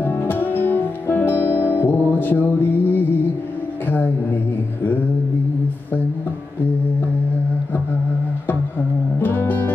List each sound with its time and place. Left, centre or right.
0.0 s music: left
3.8 s a sound: left
8.5 s music: left